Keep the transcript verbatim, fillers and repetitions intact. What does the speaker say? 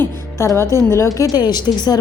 తర్వాత ఇందులోకి టేస్ట్కి సరి.